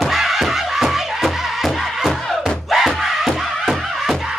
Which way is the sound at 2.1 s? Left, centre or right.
Centre.